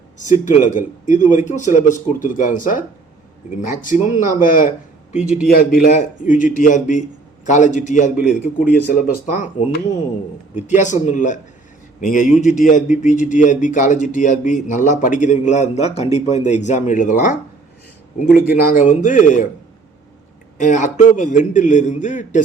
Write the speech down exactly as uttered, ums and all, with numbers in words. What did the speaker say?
சிற்றலகுகள் இது வரைக்கும் சிலபஸ் கொடுத்துருக்காங்க சார். இது மேக்ஸிமம் நாம் பிஜிடிஆர்பியில், UGTRB, college டிஆர்பியில் இருக்கக்கூடிய சிலபஸ் தான். ஒன்றும் வித்தியாசம் இல்லை. நீங்கள் UGTRB, PGTRB, college TRP நல்லா படிக்கிறவங்களா இருந்தால் கண்டிப்பாக இந்த எக்ஸாம் எழுதலாம். உங்களுக்கு நாங்கள் வந்து அஹ், அக்டோபர் ரெண்டுலேருந்து டெஸ்ட்.